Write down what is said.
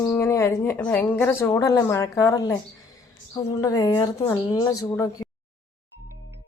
ഇങ്ങനെ അരിഞ്ഞ്, ഭയങ്കര ചൂടല്ലേ, മഴക്കാറല്ലേ, അതുകൊണ്ട് വേർത്ത് നല്ല ചൂടൊക്കെ.